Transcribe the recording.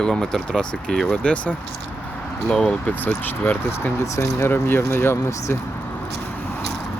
Кілометр траси Київ-Одеса. Ловол 504 з кондиціонером є в наявності.